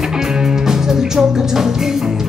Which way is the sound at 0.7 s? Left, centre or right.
Centre.